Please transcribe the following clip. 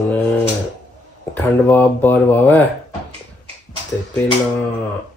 ठंड बाहर वावा ऐ ते पैह्लां।